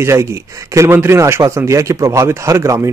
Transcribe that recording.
जाएगी। खेल मंत्री ने आश्वासन दिया कि प्रभावित हर ग्रामीण।